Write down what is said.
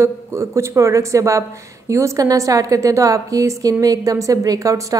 कुछ प्रोडक्ट्स जब आप यूज़ करना स्टार्ट करते हैं तो आपकी स्किन में एकदम से ब्रेकआउट।